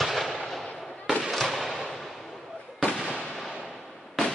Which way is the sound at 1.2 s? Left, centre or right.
Centre.